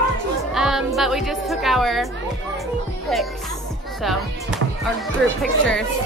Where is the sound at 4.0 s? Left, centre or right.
Centre.